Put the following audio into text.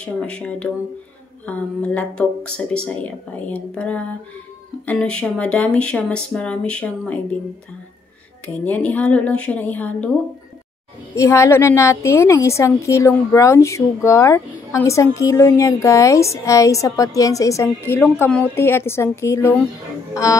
Siya masyadong malatok sa Bisaya pa. Ayan, para ano siya, madami siya, mas marami siyang maibenta. Ganyan, ihalo lang siya na ihalo. Ihalo na natin ang 1 kilong brown sugar. Ang 1 kilo niya guys ay sapat yan sa 1 kilong kamote at 1 kilong